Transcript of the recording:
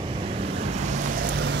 (no speech)